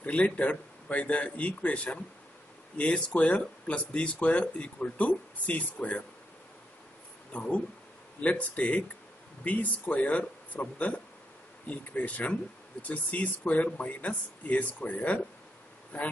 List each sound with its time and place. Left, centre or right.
0.0 s speech: left
7.3 s speech: left